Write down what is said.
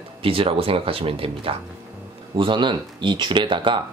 비즈라고 생각하시면 됩니다. 우선은 이 줄에다가